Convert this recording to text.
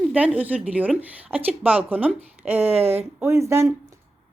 Şimdiden özür diliyorum. Açık balkonum. O yüzden.